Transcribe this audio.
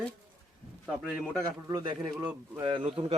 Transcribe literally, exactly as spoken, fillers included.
তো আপনার এই মোটা কার্পেটগুলো দেখেন, এগুলো নতুন।